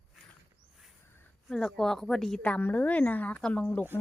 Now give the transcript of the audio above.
มะละกอก็พอดีตำเลยนะคะกำลังดก